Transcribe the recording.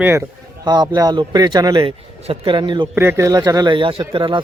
मेहर हा आपल्या लोकप्रिय चॅनल आहे, शेतकऱ्यांनी लोकप्रिय केलेला चॅनल आहे. या शेतकऱ्यांना.